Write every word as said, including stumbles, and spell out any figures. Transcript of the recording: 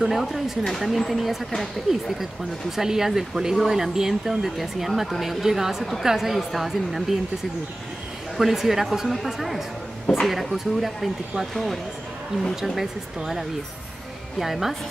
Matoneo tradicional también tenía esa característica, que cuando tú salías del colegio, del ambiente donde te hacían matoneo, llegabas a tu casa y estabas en un ambiente seguro. Con el ciberacoso no pasa eso. El ciberacoso dura veinticuatro horas y muchas veces toda la vida. Y además